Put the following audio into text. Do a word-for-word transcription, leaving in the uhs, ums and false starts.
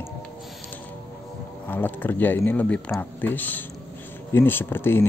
Alat kerja ini lebih praktis. Ini seperti ini.